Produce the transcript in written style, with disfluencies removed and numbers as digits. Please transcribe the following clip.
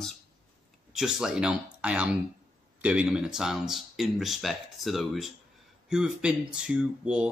Just to let you know, I am doing a minute's silence in respect to those who have been to war.